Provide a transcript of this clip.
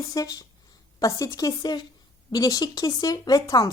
Kesir, basit kesir, bileşik kesir ve tam.